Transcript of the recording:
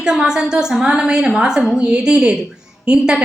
మాసంతో సమానమైన మాసము ఏదీ లేదు. ఇంత.